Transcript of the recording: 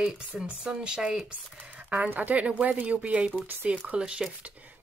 And sun shapes, and I don't know whether you'll be able to see a colour shift.